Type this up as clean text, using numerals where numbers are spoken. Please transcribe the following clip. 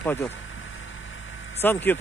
Пойдет. Санки.